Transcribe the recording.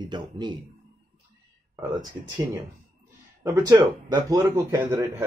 You don't need. All right, let's continue. Number two, that political candidate has